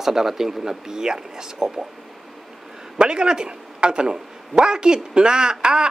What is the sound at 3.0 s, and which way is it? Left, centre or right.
Speech, right.